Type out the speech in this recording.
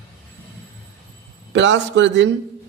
Plus করে দিন।